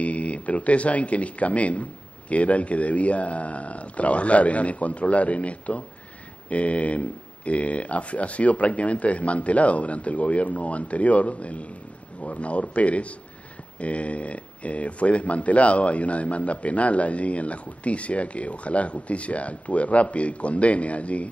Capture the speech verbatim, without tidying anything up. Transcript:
Y, pero ustedes saben que el ISCAMEN, que era el que debía trabajar en, claro. controlar en esto, eh, eh, ha, ha sido prácticamente desmantelado durante el gobierno anterior, del gobernador Pérez. Eh, eh, fue desmantelado, hay una demanda penal allí en la justicia, que ojalá la justicia actúe rápido y condene allí.